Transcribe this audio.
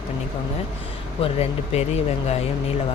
பண்ணிக்கோங்க. ஒரு 2 பெரிய வெங்காயம் நீள.